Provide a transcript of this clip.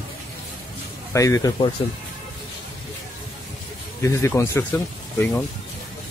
5-acre parcel. This is the construction going on.